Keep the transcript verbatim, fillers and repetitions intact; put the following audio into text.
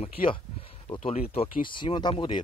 Aqui, ó, eu tô, ali, tô aqui em cima da mureta.